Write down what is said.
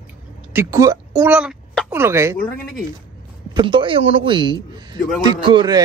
Digo uler tok lho kae. Uler ngene iki. Bentuke yang ngono kuwi. Digoreng.